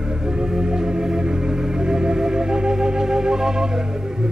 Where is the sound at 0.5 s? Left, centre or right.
Right.